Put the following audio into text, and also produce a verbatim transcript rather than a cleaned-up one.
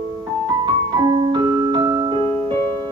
(no speech)